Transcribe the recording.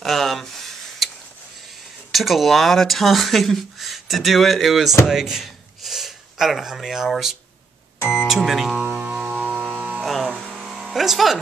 Took a lot of time to do it. It was like, I don't know how many hours. Too many. But it's fun.